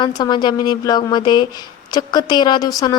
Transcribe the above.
माझ्या मिनी ब्लॉगमध्ये चक्क 13 दिवसानंतर.